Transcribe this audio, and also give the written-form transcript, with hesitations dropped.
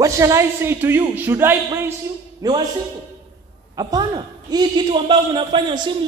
What shall I say to you? Should I praise you? Ni wasifu? Hapana. Hii kitu ambayo mnafanya si.